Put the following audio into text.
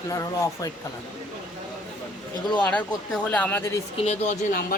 আপনার হলো off white colour. এগুলো অর্ডার করতে হলে আমাদের স্ক্রিনে দেওয়া যে নাম্বার।